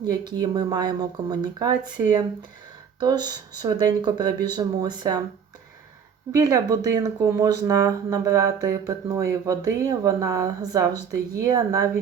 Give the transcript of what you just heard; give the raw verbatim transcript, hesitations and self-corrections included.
Які ми маємо комунікації. Тож швиденько пробіжимося. Біля будинку можна набрати питної води, вона завжди є, навіть.